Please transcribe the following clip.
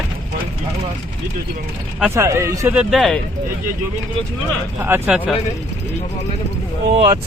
আচ্ছা, ইসেদের দেয়? এই যে জমিনগুলো ছিল না? আচ্ছা আচ্ছা, ও আচ্ছা।